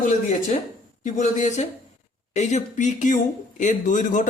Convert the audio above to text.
বলে দিয়েছে, কি বলে দিয়েছে? এই যে PQ এর দৈর্ঘ্যটা।